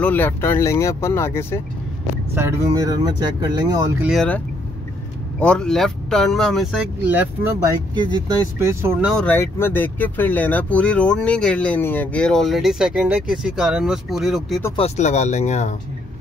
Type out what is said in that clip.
लो left turn लेंगे अपन आगे से, side view mirror में चेक कर लेंगे, ऑल क्लियर है। और लेफ्ट टर्न में हमेशा एक लेफ्ट में बाइक के जितना स्पेस छोड़ना है और राइट में देख के फिर लेना है, पूरी रोड नहीं घेर लेनी है। Gear already second है, किसी कारणवश पूरी रुकती है तो फर्स्ट लगा लेंगे। हाँ।